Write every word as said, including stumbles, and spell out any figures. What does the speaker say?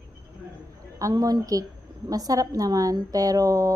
Ang mooncake, masarap naman pero